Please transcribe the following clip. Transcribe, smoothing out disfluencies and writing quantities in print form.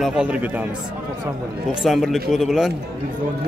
Qoldirib ketamiz. 91. 91lik kodi bilan.